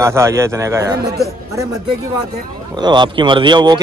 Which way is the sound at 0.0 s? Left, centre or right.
Centre.